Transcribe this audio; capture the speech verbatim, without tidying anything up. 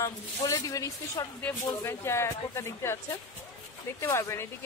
বলে দিবেন, স্ক্রিনশট দিয়ে বলবেন যে কোনটা দেখতে যাচ্ছেন, দেখতে পারবেন। এদিকে।